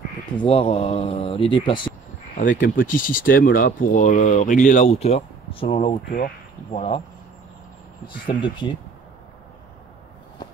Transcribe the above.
Pour pouvoir les déplacer avec un petit système là pour régler la hauteur, selon la hauteur. Voilà, le système de pied.